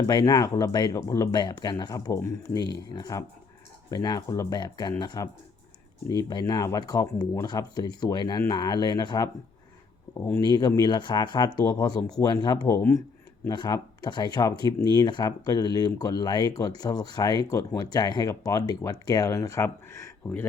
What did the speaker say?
ใบหน้าคนละใบคนละแบบกันนะครับ ผมนี่นะครับ ใบหน้าคนละแบบกันนะครับ นี่ใบหน้าวัดคอกหมูนะครับ สวยๆหนาๆเลยนะครับ องค์นี้ก็มีราคาค่าตัวพอสมควรครับผมนะครับ ถ้าใครชอบคลิปนี้นะครับ ก็อย่าลืมกดไลค์กด Subscribe กดหัวใจให้กับป๊อตเด็กวัดแก้วแล้วนะครับ ผมจะได้